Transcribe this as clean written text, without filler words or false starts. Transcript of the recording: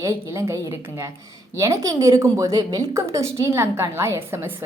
இலங்கை இருக்குங்க. எனக்கு இங்கே இருக்கும்போது welcome to ஸ்ரீலங்கான்லாம் SMS.